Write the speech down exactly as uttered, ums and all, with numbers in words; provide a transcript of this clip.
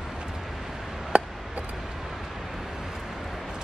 (no speech)